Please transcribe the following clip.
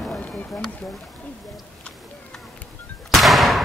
Like, He's dead.